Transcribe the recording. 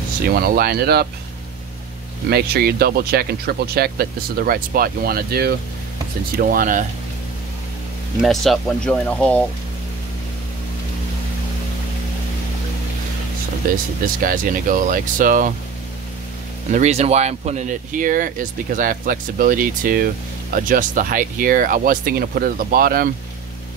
So you want to line it up. Make sure you double check and triple check that this is the right spot you want to do, since you don't want to mess up when drilling a hole. So basically this guy's going to go like so. And the reason why I'm putting it here is because I have flexibility to adjust the height here. I was thinking to put it at the bottom,